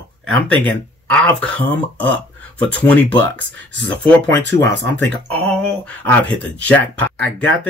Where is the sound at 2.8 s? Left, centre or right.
Centre.